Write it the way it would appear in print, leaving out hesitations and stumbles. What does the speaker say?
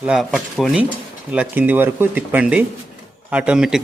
ఇలా పట్టుకొని ఇలా కింది వరకు తిప్పండి, ఆటోమేటిక్.